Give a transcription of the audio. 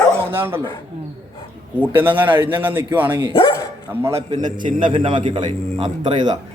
പറഞ്ഞാലുണ്ടല്ലോ, കൂട്ടിന്നങ്ങാൻ അഴിഞ്ഞങ്ങാൻ നിൽക്കുവാണെങ്കിൽ നമ്മളെ പിന്നെ ചിന്ന ഭിന്നമാക്കി കളയും. അത്ര ഇതാ.